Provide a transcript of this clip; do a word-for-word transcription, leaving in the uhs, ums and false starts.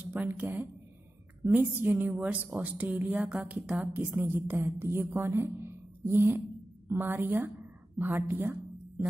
Point क्या है? Miss universe Australia का खिताब किसने जीता है? तो ये कौन है? ये है मारिया भाटिया।